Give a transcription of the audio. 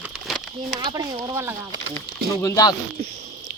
దీన్ని ఆపడం ఎవరి వల్ల కాదు. నువ్వు గుంజాకు.